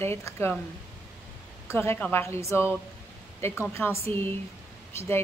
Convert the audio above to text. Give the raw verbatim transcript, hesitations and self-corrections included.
D'être comme correct envers les autres, d'être compréhensive, puis d'être.